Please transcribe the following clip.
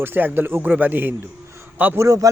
করছে একদল উগ্রবাদী হিন্দু। অপূর্ব।